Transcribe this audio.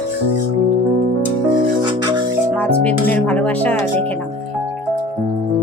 মাছ বেগুনের ভালোবাসা দেখে নাও।